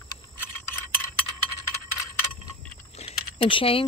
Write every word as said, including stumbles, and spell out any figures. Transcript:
And change.